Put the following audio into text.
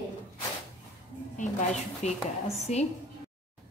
Embaixo fica assim.